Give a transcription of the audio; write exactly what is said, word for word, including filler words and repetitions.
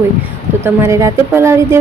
હોય તો તમારે રાતે પલાળી દેવા.